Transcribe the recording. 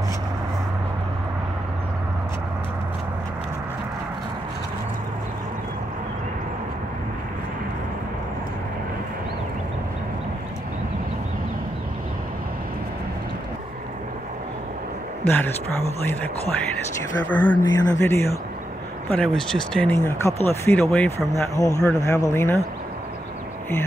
That is probably the quietest you've ever heard me in a video, but I was just standing a couple of feet away from that whole herd of javelina.